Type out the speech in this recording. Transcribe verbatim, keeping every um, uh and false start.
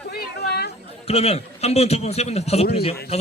그러면 한 분, 두 분, 세 분, 다섯 분이세요. 다섯.